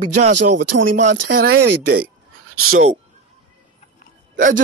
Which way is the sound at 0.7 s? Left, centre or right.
Right.